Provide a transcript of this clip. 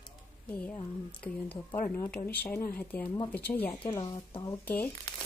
Thì kuv yuav nthuav pob ntawm no rau nej saib na hais tias muaj pes tsawg yam coj los tov ua ke.